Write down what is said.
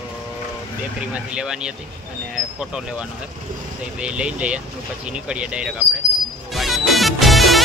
બેકરીમાંથી લેવાની હતી અને ફોટો લેવાનો છે, તો એ બે લઈ લઈએ, પછી નીકળીએ ડાયરેક્ટ આપણે વાડીએ.